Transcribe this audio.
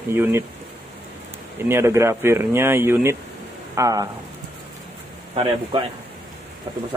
Unit ini ada grafirnya unit A. Ntar ya buka ya satu persatu.